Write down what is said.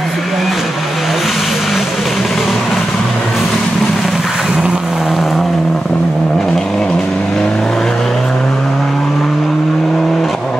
(no speech)